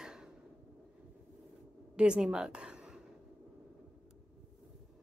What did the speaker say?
Disney mug.